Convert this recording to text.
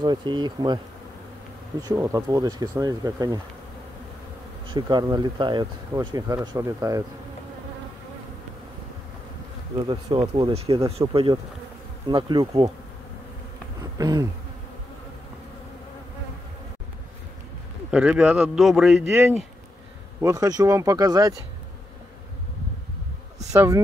И их мы... Ничего, вот отводочки, смотрите, как они шикарно летают. Очень хорошо летают. Вот это все отводочки, это все пойдет на клюкву. Ребята, добрый день. Вот хочу вам показать совместно.